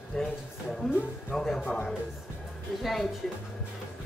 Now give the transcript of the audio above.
Gente do céu, não tenho palavras. Gente.